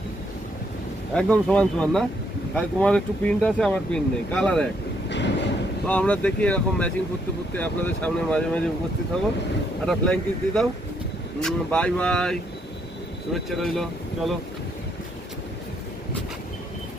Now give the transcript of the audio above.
একদম সমান সমান না, খালি তোমার একটু প্রিন্ট আছে, আমার প্রিন্ট নেই, কালার এক। তো আমরা দেখি এরকম ম্যাচিং করতে করতে আপনাদের সামনে মাঝে মাঝে উপস্থিত হবো। একটা ফ্ল্যাঙ্কিস দিয়ে দাও। বাই বাই, শুভেচ্ছা রইল, চলো।